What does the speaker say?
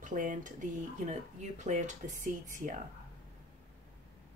Plant the seeds here.